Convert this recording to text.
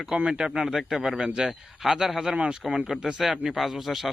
কমেন্টে আপনারা দেখতে পারবেন যে হাজার হাজার মানুষ কমেন্ট করতেছে, আপনি 5 বছর।